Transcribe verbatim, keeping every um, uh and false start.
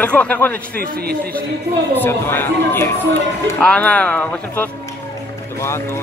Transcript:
Рекорд какой на четыреста есть личный? пятьдесят два девять. А на восемьсот? два ноль.